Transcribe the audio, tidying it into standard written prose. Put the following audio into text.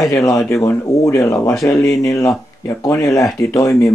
Vaihdelaatikon uudella vaseliinilla ja kone lähti toimimaan.